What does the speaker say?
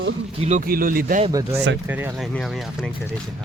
Kilo kilo લીધા એ બધો. સક્કરિયા લઈને અમે આપણે ઘરે જતા.